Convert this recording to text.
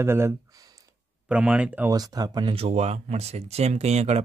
અલગ પ્રમાણિત અવસ્થા આપણને જોવા મળશે. જેમ કે અહીંયા આગળ.